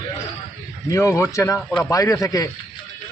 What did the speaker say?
নিয়োগ হচ্ছে না, ওরা বাইরে থেকে।